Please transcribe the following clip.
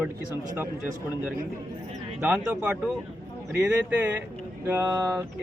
రోడ్డుకి శంకుస్థాపన చేసుకోవడం జరిగింది. దాంతోపాటు మరి ఏదైతే